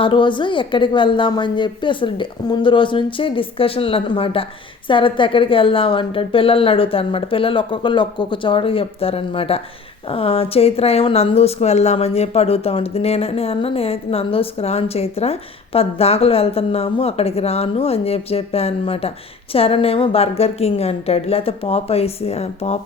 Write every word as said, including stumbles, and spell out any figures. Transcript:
ఆ రోజు ఎక్కడికి వెళ్దామని చెప్పి అసలు ముందు రోజు నుంచే డిస్కషన్లు అనమాట. శరత్ ఎక్కడికి వెళ్దాం అంటాడు, పిల్లల్ని అడుగుతాను అనమాట. పిల్లలు ఒక్కొక్కళ్ళు ఒక్కొక్క చోట చెప్తారనమాట. చైత్ర ఏమో నందూస్కి వెళ్దామని చెప్పి అడుగుతూ ఉంటుంది. నేను నేను అన్న నేనైతే నందూస్కి రాను చైత్ర, పద్దాకలు వెళ్తున్నాము అక్కడికి రాను అని చెప్పి చెప్పాను అనమాట. చరణ్ ఏమో బర్గర్ కింగ్ అంటాడు, లేకపోతే పాప్ ఐస్ పాప్.